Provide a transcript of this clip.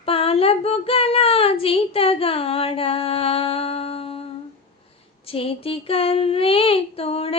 పాలబుగ్గల జీతగాడా, చేతి కర్రే తోడ.